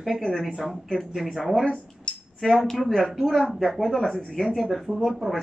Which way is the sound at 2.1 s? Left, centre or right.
Left.